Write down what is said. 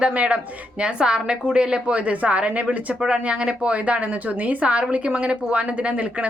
Madam, ഞാൻ സാറിന്റെ കൂടെയല്ലേ പോയത്, സാർ എന്നെ വിളിച്ചപ്പോഴാണ് ഞാൻ അങ്ങനെ പോയതാണെന്ന് ചോദിച്ചു. നീ സാറ് വിളിക്കുമ്പോൾ അങ്ങനെ പോവാൻ എന്തിനാ നിൽക്കണേ?